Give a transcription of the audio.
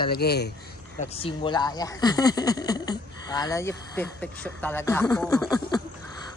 Talaga eh. Nagsimula yan. Akala niyo perfection talaga ako.